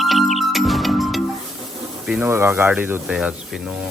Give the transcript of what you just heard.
पिनू बघा गाडी धुते आज पिनू.